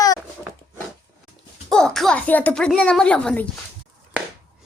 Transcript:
О, клас, я тепер не намальований.